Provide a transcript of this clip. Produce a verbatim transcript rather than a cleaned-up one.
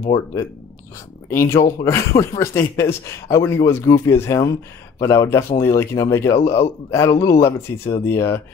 Angel, or whatever his name is. I wouldn't go as goofy as him, but I would definitely, like, you know, make it a, a, add a little levity to the uh,